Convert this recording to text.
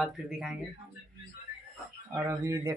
फिर दिखाएंगे। और अभी देख।